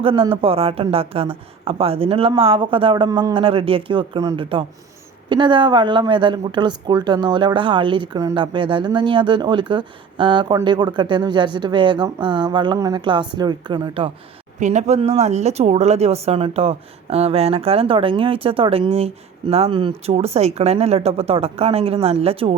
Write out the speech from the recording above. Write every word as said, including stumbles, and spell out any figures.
നമുക്കിന്ന് പൊറാട്ട ഉണ്ടാക്കാമെന്ന്. അപ്പോൾ അതിനുള്ള മാവൊക്കെ അത് അവിടെ അമ്മ ഇങ്ങനെ റെഡിയാക്കി വെക്കണുണ്ട് കേട്ടോ. പിന്നെ അത് ആ വെള്ളം ഏതായാലും കുട്ടികൾ സ്കൂളിൽ വന്ന പോലെ അവിടെ ഹാളിൽ ഇരിക്കണുണ്ട്. അപ്പോൾ ഏതായാലും എന്നാൽ ഞാൻ അത് ഓൽക്ക് കൊണ്ടുപോയി കൊടുക്കട്ടെ എന്ന് വിചാരിച്ചിട്ട് വേഗം വെള്ളം ഇങ്ങനെ ക്ലാസ്സിൽ ഒഴിക്കുകയാണ് കേട്ടോ. പിന്നെ ഇപ്പോൾ ഇന്ന് നല്ല ചൂടുള്ള ദിവസമാണ് കേട്ടോ. വേനൽക്കാലം തുടങ്ങി ചോദിച്ചാൽ തുടങ്ങി, എന്നാൽ ചൂട് സഹിക്കണതന്നെയല്ല കേട്ടോ. ഇപ്പോൾ തുടക്കമാണെങ്കിലും നല്ല ചൂട്.